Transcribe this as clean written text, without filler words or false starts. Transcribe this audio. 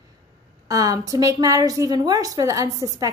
To make matters even worse for the unsuspecting